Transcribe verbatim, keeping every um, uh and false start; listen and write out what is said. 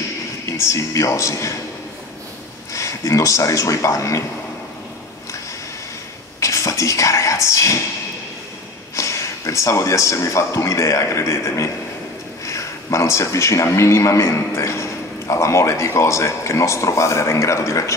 In simbiosi, di indossare i suoi panni. Che fatica, ragazzi. Pensavo di essermi fatto un'idea, credetemi, ma non si avvicina minimamente alla mole di cose che nostro padre era in grado di racchiudere.